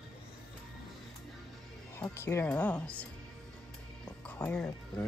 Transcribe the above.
How cute are those? Little choir.